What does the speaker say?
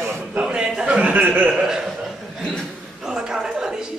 Pobreta. No, la cabra que la deixi.